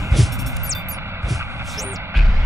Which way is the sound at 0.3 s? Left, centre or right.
Right.